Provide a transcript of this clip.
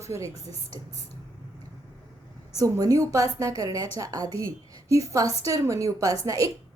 Your existence. So मनी उपासना करण्याच्या आधी ही faster मनी उपासना एक.